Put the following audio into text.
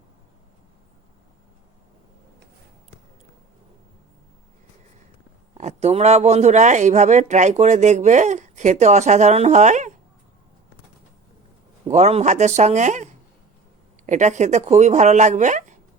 আর তোমরা বন্ধুরা এইভাবে ট্রাই করে দেখবে, খেতে অসাধারণ হয়। গরম ভাতের সঙ্গে এটা খেতে খুবই ভালো লাগবে।